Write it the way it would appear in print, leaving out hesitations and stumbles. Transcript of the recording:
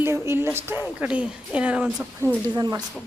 ಇಲ್ಲಷ್ಟೇ ಈ ಕಡೆ ಏನಾರ ಒಂದು ಸ್ವಲ್ಪ ಹಿಂಗೆ ಡಿಸೈನ್ ಮಾಡಿಸ್ಬೇಕು.